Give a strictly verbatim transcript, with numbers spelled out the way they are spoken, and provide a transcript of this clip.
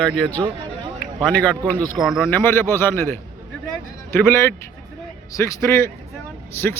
చేయొచ్చు. పని కట్టుకొని చూసుకోండి. నెంబర్ చెప్పు సార్ నీది. Triple eight six three six.